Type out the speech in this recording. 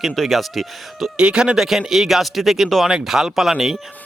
কিন্তু এই গাছটি। তো এখানে দেখেন এই গাছটিতে কিন্তু অনেক ঢালপালা নেই।